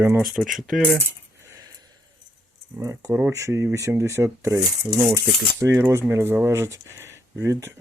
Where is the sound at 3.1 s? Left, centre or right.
Right.